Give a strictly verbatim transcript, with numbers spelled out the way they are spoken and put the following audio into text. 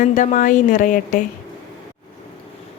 ആനന്ദമായി നിറയട്ടെ.